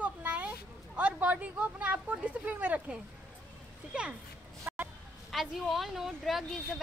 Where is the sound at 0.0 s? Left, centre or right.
Centre.